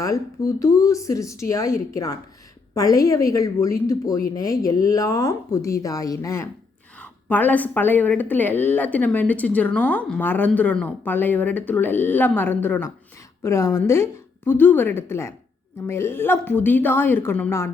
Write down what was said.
புது சிருஷ்டியாக இருக்கிறான். பழையவைகள் ஒழிந்து போயின, எல்லாம் புதிதாயின. பழைய வருடத்தில் எல்லாத்தையும் நம்ம என்ன செஞ்சிடணும்? மறந்துடணும். பழைய வருடத்தில் உள்ள எல்லாம் மறந்துடணும். அப்புறம் புது வருடத்தில் நம்ம எல்லாம் புதிதாக இருக்கணும்னா.